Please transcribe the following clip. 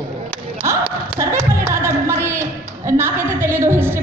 సర్వేపల్లి రాధా. మరి నాకైతే తెలీదు హిస్టరీ.